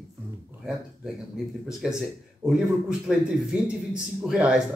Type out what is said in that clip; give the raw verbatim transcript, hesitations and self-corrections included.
Correto? Ganha um livro depois, quer dizer, o livro custa entre vinte e vinte e cinco reais.